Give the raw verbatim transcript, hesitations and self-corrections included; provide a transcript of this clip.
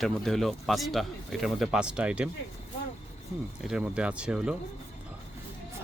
এটার মধ্যে হলো পাঁচটা, এটার মধ্যে পাঁচটা আইটেম। হুম, এটার মধ্যে আছে হলো।